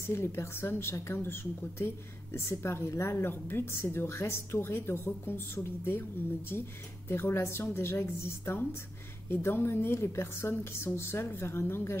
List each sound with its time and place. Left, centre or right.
0.0 s a woman's voice: left